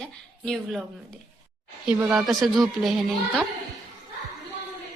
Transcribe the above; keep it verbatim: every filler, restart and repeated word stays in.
New व्लॉगमध्ये. हे बघा कसं झोपले हे नाही तर.